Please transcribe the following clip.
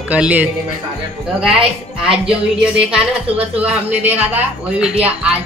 कर लिए। तो गाइस आज जो वीडियो देखा ना, सुबह सुबह हमने देखा था, वही वीडियो आज।